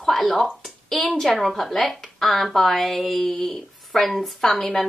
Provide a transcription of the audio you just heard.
Quite a lot in general public and by friends, family members.